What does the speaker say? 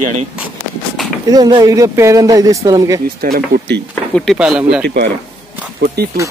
ഇതെന്താ ഇതിന്റെ പേരെന്താ? ഇത് സ്ഥലം? ഈ സ്ഥലം പൊട്ടിപ്പാലം. പൊട്ടിപ്പാലം. പൊട്ടി.